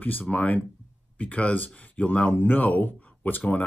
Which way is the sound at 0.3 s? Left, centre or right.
Left.